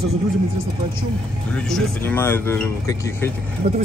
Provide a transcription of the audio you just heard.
Людям интересно, о чем. Люди что не понимают, в каких этих. Это.